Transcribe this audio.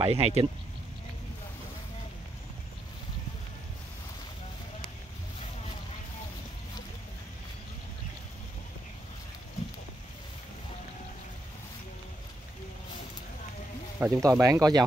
729. Và chúng tôi bán có giao.